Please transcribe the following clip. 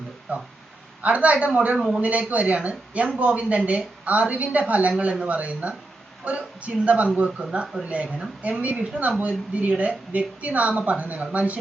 കേട്ടോ. അടുത്തതായിട്ട് മൊഡ്യൂൾ 3ലേക്ക് വരികയാണ്. എം ഗോവിന്ദന്റെ അറിവിന്റെ ഫലങ്ങൾ എന്ന് പറയുന്ന ഒരു ചിന്ത പങ്കുവെക്കുന്ന ഒരു ലേഖനം, MV Vishnu നമ്പൂതിരിയുടെ വ്യക്തിനാമ പഠനങ്ങൾ, മനുഷ്യ.